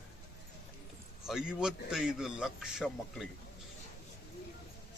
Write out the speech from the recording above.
55 ಲಕ್ಷ ಮಕ್ಕಳಿಗೆ.